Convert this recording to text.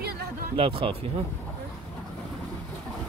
لا تخافي. ها.